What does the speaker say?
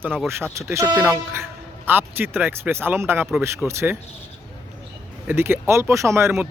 নগর 763 নং up Chitra express Alamdanga প্রবেশ করছে। এদিকে অল্প সময়ের মধ্যে।